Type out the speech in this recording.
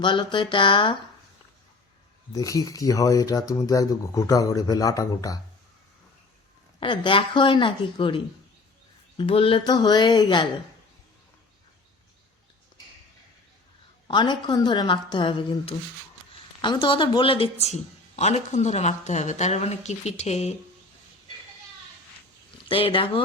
বলো তো এটা। দেখি কি হয় এটা, তুমি তো একদম ঘোটা করে ফেলে, আটা ঘোটা। আরে দেখোই না কি করি, বললে তো হয়েই গেল। অনেকক্ষণ ধরে মাখতে হবে কিন্তু, আমি তোমাদের বলে দিচ্ছি, অনেকক্ষণ ধরে মাখতে হবে। তার মানে কি পিঠে। তো এই দেখো।